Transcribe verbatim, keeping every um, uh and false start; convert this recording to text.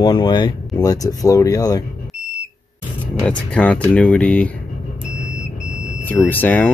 One way, lets it flow the other. That's continuity through sound.